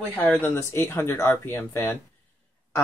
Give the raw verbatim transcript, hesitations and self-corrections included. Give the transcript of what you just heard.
Higher than this eight hundred R P M fan.